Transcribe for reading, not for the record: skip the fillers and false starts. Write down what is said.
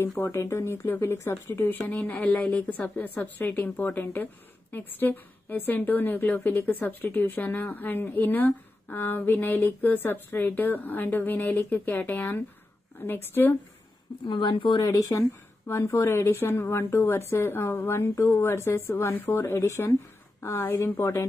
Important. Nucleophilic substitution in allylic substrate important. Next SN2 nucleophilic substitution and in vinylic substrate and vinylic cation. Next 1,4 addition, 1,4 addition, 1,2 versus 1,2 versus 1,4 addition, ఇది important.